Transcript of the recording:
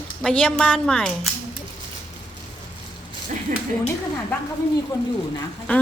มาเยี่ยมบ้านใหม่ โอ้นี่ขนาดบ้านเขาไม่มีคนอยู่นะเขา